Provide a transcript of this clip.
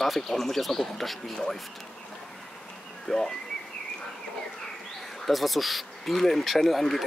Grafik brauchen, dann muss ich erstmal gucken, ob das Spiel läuft. Ja. Das, was so Spiele im Channel angeht,